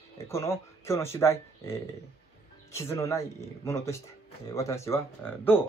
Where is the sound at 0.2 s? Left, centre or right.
Centre.